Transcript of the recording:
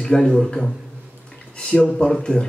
Галерка. Сел партер.